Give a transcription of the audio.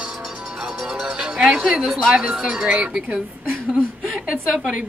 Actually, this live is so great because it's so funny.